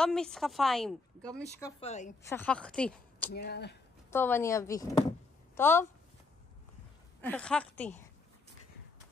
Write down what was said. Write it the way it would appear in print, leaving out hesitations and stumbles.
גם משקפיים. גם משקפיים. שכחתי. טוב, אני אביא. טוב? שכחתי.